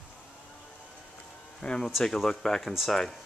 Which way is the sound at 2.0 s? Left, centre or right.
Centre.